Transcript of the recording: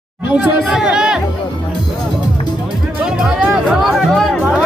Bouncers.